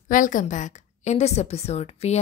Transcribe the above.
Welcome back. In this episode, we